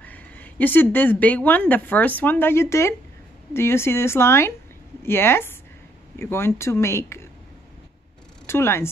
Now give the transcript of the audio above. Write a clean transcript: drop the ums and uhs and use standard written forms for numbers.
You see this big one, the first one that you did? Do you see this line? Yes. You're going to make two lines.